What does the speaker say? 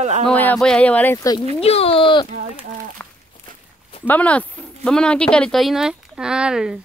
Me voy a llevar esto. Yo. Vámonos, vámonos aquí, Carito, ahí no es. Al.